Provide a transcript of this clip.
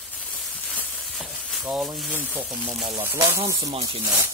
Qalın yun toxunma mallar. Bunlar hamısı mankenlərə.